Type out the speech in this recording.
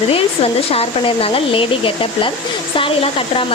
Reels வந்து share பண்ணியிருந்தாங்க. Lady கெட்டப்பில் சாரீலாம் கட்டுற.